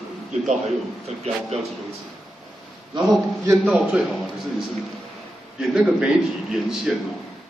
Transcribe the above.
淹到还有在飙几公尺。然后淹到最好玩的事情是，连那个媒体连线哦。